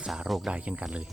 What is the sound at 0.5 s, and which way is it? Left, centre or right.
Speech, right.